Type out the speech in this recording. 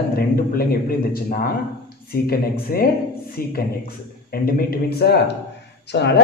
அந்த ரெண்டு பிள்ளைங்க எப்படி இருந்துச்சுன்னா சீக்கன் எக்ஸு சீக்கன் எக்ஸ் ரெண்டுமே ட்வின்ஸா. ஸோ அதனால்.